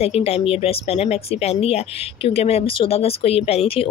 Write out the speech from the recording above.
Second time ये dress पहना है, मैक्सी पहन लिया है क्योंकि मैंने बस 14 अगस्त को ये पहनी थी।